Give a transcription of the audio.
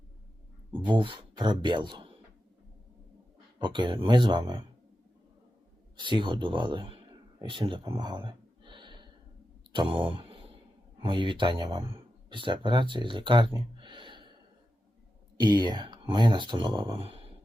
Був пробіл. Поки ми з вами всіх годували і всім допомагали. Тому мої вітання вам після операції з лікарні. І моя настанова вам.